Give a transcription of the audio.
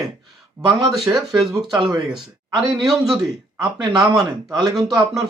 বাংলাদেশে ফেসবুক চালু হয়ে গেছে। আর এই নিয়ম যদি আপনি না মানেন তাহলে কিন্তু আপনার